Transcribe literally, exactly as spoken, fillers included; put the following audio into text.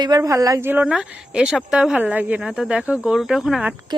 এবার ভাল লাগছিল না, এ সপ্তাহে ভাল লাগছে না। তো দেখো গরুটা ওখানে আটকে।